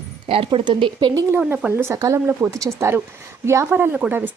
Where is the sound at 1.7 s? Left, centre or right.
Right.